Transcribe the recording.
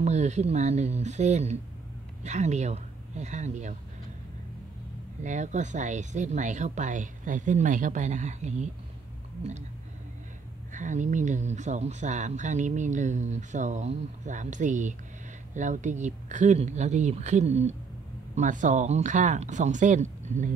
มือขึ้นมาหนึ่งเส้น ข้างเดียวแค่ข้างเดียว แล้วก็ใส่เส้นใหม่เข้าไป ใส่เส้นใหม่เข้าไปนะคะ อย่างนี้ ข้างนี้มี1 2 3ข้างนี้มี1 2 3 4เราจะหยิบขึ้น เราจะหยิบขึ้น มาสองข้างสองเส้น